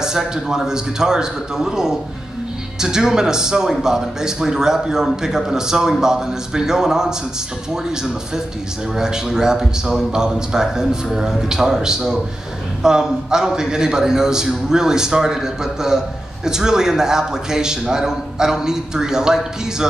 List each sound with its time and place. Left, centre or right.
0.0 s a man's voice: centre